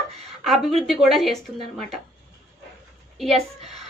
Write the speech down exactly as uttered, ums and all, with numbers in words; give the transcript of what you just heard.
అభివృద్ధి కూడా చేస్తుంది అనమాట. ఎస్.